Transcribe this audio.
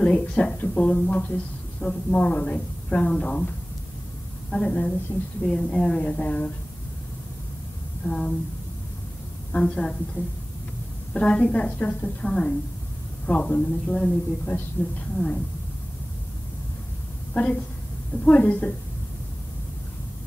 Acceptable and what is sort of morally frowned on. I don't know, there seems to be an area there of uncertainty. But I think that's just a time problem, and it'll only be a question of time. But the point is that